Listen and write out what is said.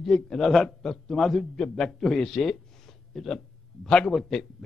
যে রাধার তত্ত্বমাধুর্য ব্যক্ত হয়েছে, এটা ভাগবতে।